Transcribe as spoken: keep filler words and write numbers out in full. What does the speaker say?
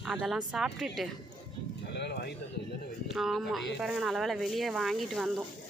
அதெல்லாம் சாப்பிட்டுட்டு. ஆமாம், பாருங்கள், நல்ல வேளை வெளியே வாங்கிட்டு வந்தோம்.